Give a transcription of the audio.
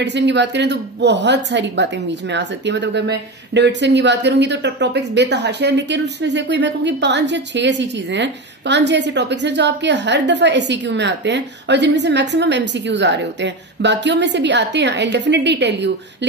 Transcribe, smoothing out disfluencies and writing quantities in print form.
Medicine की बात करें तो बहुत सारी बातें बीच में आ सकती है। मतलब अगर मैं डेविडसन की बात करूंगी तो टॉपिक्स बेतहाशा है, लेकिन उसमें से कोई मैं कहूंगी 5 या 6 ऐसी चीजें हैं, 5-6 ऐसे टॉपिक्स हैं जो आपके हर दफा SCQ में आते हैं और जिनमें से मैक्सिमम MCQs आ रहे होते हैं। बाकियों में से भी आते हैं, I definitely tell you.